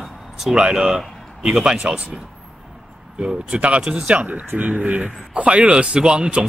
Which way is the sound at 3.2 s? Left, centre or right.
Centre.